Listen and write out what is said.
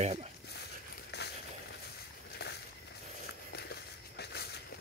ครับ